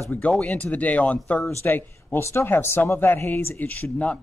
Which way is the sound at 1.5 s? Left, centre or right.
Left.